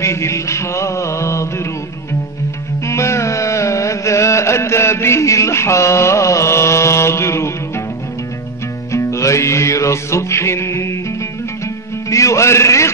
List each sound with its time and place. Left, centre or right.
0.0 s music: left
2.9 s music: left
8.9 s music: left
12.1 s a man's voice: left